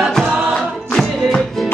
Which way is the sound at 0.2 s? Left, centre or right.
Centre.